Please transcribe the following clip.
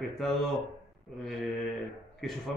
Manifestado que su familia.